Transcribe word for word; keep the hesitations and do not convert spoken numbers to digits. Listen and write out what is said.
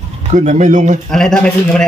ขึ้นไปไม่ลงเลย อะไรถ้าไม่ขึ้นก็ไม่ได้